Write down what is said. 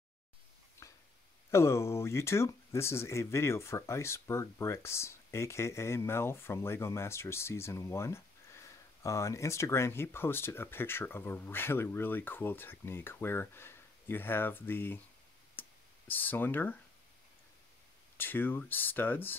Hello YouTube, this is a video for Iceberg Bricks, aka Mel from Lego Masters Season 1. On Instagram, he posted a picture of a really, really cool technique where you have the cylinder, two studs.